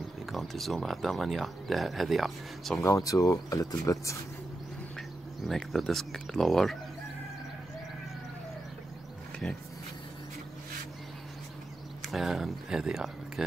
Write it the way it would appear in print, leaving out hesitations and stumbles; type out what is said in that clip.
We're going to zoom at them, and yeah, here they are. So I'm going to a little bit make the disc lower. Okay, and here they are. Okay.